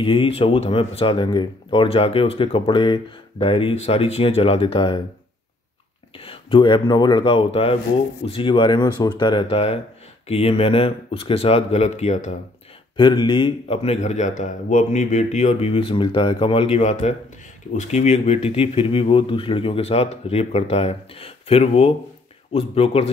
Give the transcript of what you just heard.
यही सबूत हमें फंसा देंगे, और जाके उसके कपड़े, डायरी, सारी चीज़ें जला देता है। जो एबनॉर्मल लड़का होता है वो उसी के बारे में सोचता रहता है कि ये मैंने उसके साथ गलत किया था। फिर ली अपने घर जाता है, वो अपनी बेटी और बीवी से मिलता है। कमाल की बात है कि उसकी भी एक बेटी थी, फिर भी वो दूसरी लड़कियों के साथ रेप करता है। फिर वो उस ब्रोकर से।